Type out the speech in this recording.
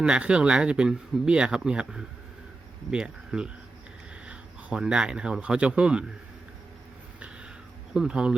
ณะเครื่องรางก็จะเป็นเบี้ยครับนี่ครับ เบี้ยนี่ คอนได้นะครับผมเขาจะหุ้ม ทองเหลือง